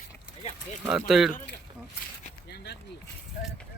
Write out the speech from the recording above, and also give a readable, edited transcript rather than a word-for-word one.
હા, તૈડ.